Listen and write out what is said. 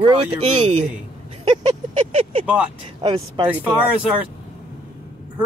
Ruth E. But I was as far as her